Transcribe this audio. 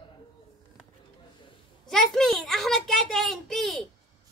جاسمين أحمد كاتن بي.